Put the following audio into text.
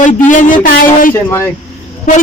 ওই দিয়ে যে তাই ওই মানে। ওই।